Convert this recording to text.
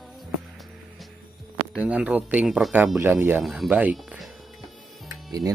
Dengan routing perkabelan yang baik, ini.